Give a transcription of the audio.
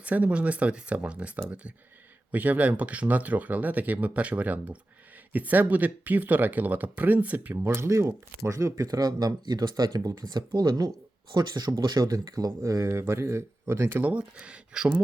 Це не можна не ставити, це можна не ставити. Уявляємо поки що на трьох реле, так як ми перший варіант був. І це буде 1,5 кВт. В принципі, можливо, 1,5 нам і достатньо було б на це поле. Ну, хочеться, щоб було ще 1 кВт. Якщо